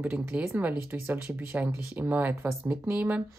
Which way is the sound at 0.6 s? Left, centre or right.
Right.